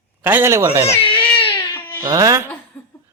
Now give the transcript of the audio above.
काय झालं वरडायला? हा?